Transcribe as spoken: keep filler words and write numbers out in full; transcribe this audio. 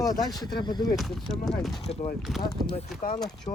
Але далі треба дивитися, ще меганчика давай покажемо на титанах.